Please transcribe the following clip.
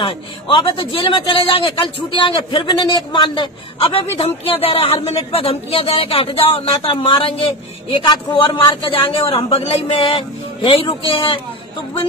और अब तो जेल में चले जाएंगे, कल छूटे आएंगे, फिर भी नहीं एक मानने। अब भी धमकियां दे रहे हैं, हर मिनट पर धमकियां दे रहे हैं कि हट जाओ ना तो हम मारेंगे, एक आध को और मार के जाएंगे, और हम बगल ही में है, यही रुके हैं। तो।